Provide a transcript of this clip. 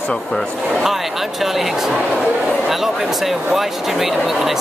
Yourself first. Hi, I'm Charlie Higson. A lot of people say, why should you read a book that they